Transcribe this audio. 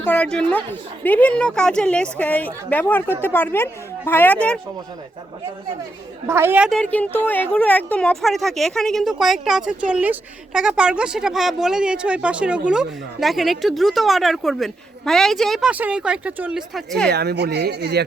করার জন্য বিভিন্ন কাজে লেস ব্যবহার করতে পারবেন। ভাইয়াদের কিন্তু এগুলো একদম অফারে থাকে। এখানে কিন্তু কয়েকটা আছে 40 টাকা পার গজ, সেটা ভাইয়া বলে দিয়েছে। ওই পাশের ওগুলো দেখেন, একটু দ্রুত অর্ডার করবেন। ভাইয়া, এই যে এই পাশের এই কয়েকটা 40 থাকছে। এই যে আমি বলি, এই যে।